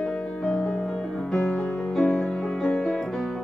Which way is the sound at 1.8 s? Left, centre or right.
Centre.